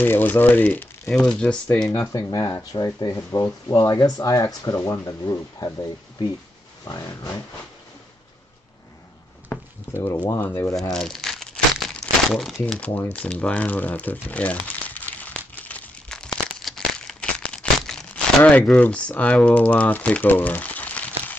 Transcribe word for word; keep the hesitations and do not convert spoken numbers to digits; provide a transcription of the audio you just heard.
It was already, it was just a nothing match, right? They had both, well, I guess Ajax could have won the group had they beat Bayern, right? If they would have won, they would have had fourteen points, and Bayern would have had thirteen. Yeah. All right, groups, I will uh, take over.